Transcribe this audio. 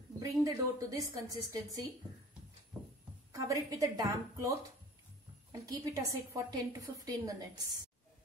Bring the dough to this consistency. Cover it with a damp cloth and keep it aside for 10 to 15 minutes.